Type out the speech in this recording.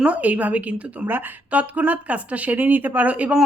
এইভাবে কিন্তু তোমরা তৎক্ষণাৎ কাজটা সেরে নিতে পারো এবং।